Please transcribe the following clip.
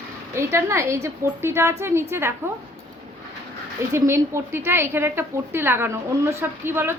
এইটার না এই যে পট্টিটা আছে নিচে দেখো, এই যে মেন পট্টিটা, এখানে একটা পট্টি লাগানো। অন্য সব কি বলো?